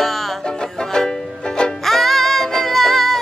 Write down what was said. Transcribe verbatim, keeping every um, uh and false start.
You up. And